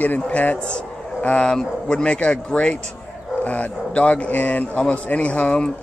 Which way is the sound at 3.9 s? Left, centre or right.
Left.